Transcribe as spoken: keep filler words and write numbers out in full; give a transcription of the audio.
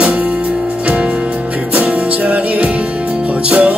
그 빈자리 허전.